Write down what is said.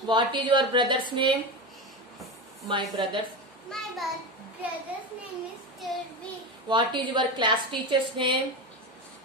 What is your brother's name? My brother's. My brother's name is Kirby. What is your class teacher's name?